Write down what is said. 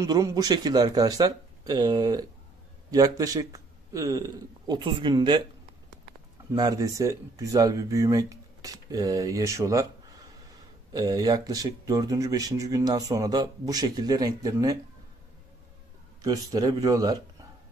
Durum bu şekilde arkadaşlar. Yaklaşık 30 günde neredeyse güzel bir büyüme yaşıyorlar. Yaklaşık 4. 5. günden sonra da bu şekilde renklerini gösterebiliyorlar.